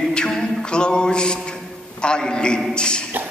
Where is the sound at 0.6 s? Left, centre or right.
Centre.